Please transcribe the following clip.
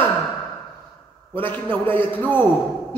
ولكنه لا يتلوه.